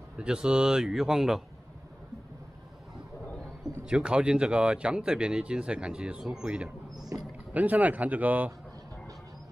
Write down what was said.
这就是玉皇楼，就靠近这个江这边的景色，看起舒服一点。登上来看这个。